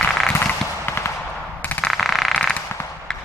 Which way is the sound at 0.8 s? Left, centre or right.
Left.